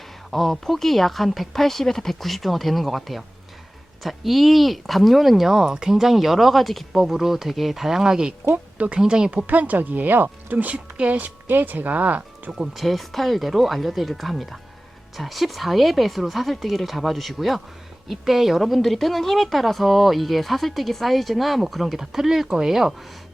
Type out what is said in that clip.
폭이 약 한 180에서 190 정도 되는 것 같아요. 자, 이 담요는요, 굉장히 여러 가지 기법으로 되게 다양하게 있고 또 굉장히 보편적이에요. 좀 쉽게 쉽게 제가 조금 제 스타일대로 알려드릴까 합니다. 자, 14의 배수로 사슬뜨기를 잡아주시고요. 이때 여러분들이 뜨는 힘에 따라서 이게 사슬뜨기 사이즈나 뭐 그런 게 다 틀릴 거예요.